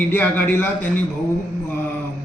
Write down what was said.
India आघाडीला त्यांनी.